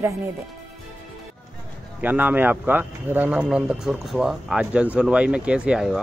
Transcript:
रहने दें। क्या नाम है आपका? मेरा नाम नंदकिशोर कुशवाहा। आज जन सुनवाई में कैसे आए हो?